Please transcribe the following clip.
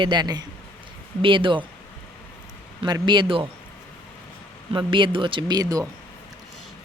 બેદાને બે દો, મારે બે દો, માં બે દો છે, બે દો.